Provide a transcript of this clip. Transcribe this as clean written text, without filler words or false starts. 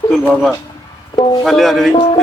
তোর বাবা তাহলে আর এই।